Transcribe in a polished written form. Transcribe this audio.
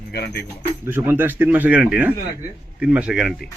Guarantee এগুলো। 250, 3 মাসের guarantee না? 3 মাসের গ্যারান্টি।